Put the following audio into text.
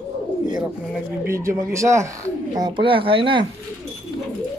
Hirap na nagbibideo mag-isa. Kaya pala, kain na.